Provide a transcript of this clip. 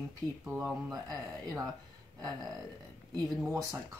People on, even more psychology.